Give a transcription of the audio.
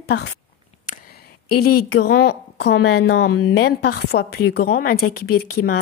Il est grand comme un homme, même parfois plus grand، معناتها كبير كيما.